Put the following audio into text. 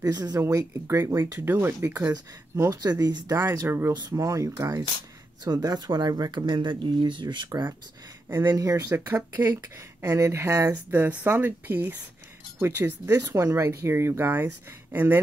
This is a great way to do it because most of these dies are real small, you guys. So that's what I recommend, that you use your scraps. And then here's the cupcake, and it has the solid piece, which is this one right here, you guys. And then